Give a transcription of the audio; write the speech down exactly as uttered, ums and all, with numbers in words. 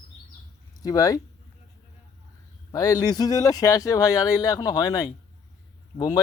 কি ভাই? ভাই লিচু যেগুলো শেষ রে ভাই, আর এগুলো এখনো হয় নাই। বোম্বাই।